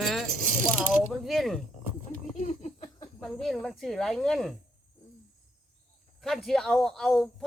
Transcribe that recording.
บ่เอามันวิ่น มันวิ่นมันซื้อหลายเงิน คันสิเอาเอา